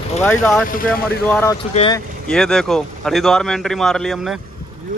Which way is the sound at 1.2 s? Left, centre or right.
Centre.